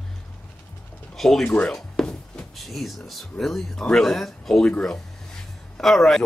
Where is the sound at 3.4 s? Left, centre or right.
Centre.